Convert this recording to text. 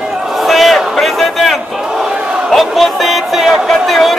Все президенту! Опозиція категорично.